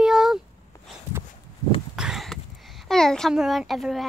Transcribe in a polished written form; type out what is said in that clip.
On. I know the camera went everywhere.